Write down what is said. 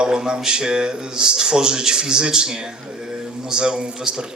Nam się stworzyć fizycznie Muzeum.